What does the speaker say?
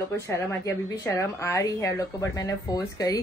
लोग को शर्म आती है, अभी भी शर्म आ रही है लोग को, बट मैंने फोर्स करी।